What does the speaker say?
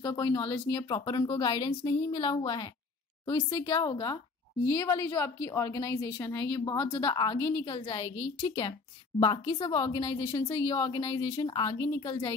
का कोई नॉलेज नहीं है, प्रॉपर उनको गाइडेंस नहीं मिला हुआ है। तो इससे क्या होगा, ये वाली जो आपकी ऑर्गेनाइजेशन है ये बहुत ज़्यादा आगे निकल जाएगी, ठीक है, बाकी सब ऑर्गेनाइजेशन से ये ऑर्गेनाइजेशन आगे निकल जाएगी।